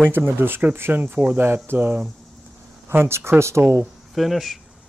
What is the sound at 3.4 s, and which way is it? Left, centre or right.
Speech, right.